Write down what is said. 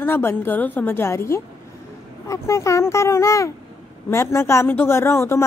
बंद करो, समझ आ रही है? अपना काम करो ना। मैं अपना काम ही तो कर रहा हूँ, तुम।